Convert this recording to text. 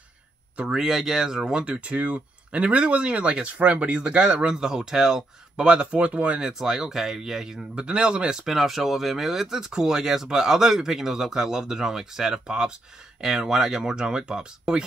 3, I guess, or 1 through 2. And it really wasn't even like his friend, but he's the guy that runs the hotel. But by the fourth one, it's like, okay, yeah, he's... But then they also made a spin-off show of him. It's cool, I guess. But I'll definitely be picking those up because I love the John Wick set of pops. And why not get more John Wick pops? We